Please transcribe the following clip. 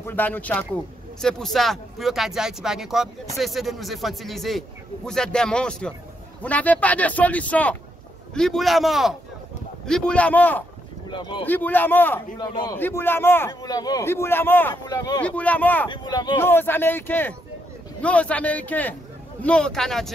Pou l ba nou tchako. Se pou sa, pou yo ka di Ayiti pa gen kòb, cessez de nous infantiliser. Vous êtes des monstres. Vous n'avez pas de solution. Lib ou lamò! Lib ou lamò! Lib ou lamò! Lib ou lamò! Lib ou lamò! Lib ou lamò! Non aux Américains! Non aux Américains! Non aux Canadiens!